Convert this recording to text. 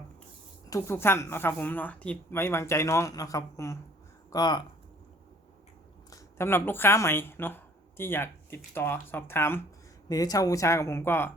ทุกท่านนะครับผมเนาะที่ไว้วางใจน้องนะครับผมก็ สำหรับลูกค้าใหม่เนาะที่อยากติดต่อสอบถาม หรือเช่าบูชากับผมก็